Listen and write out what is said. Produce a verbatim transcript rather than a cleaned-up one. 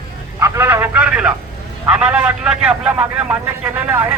आपल्याला होकार दिला. आम्हाला वाटलं की आपल्या मागण्या मान्य केलेल्या आहेत.